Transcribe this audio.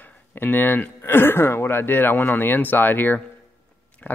And then what I did, I went on the inside here. I